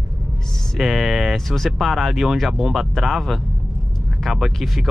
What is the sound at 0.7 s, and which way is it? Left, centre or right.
Speech, centre.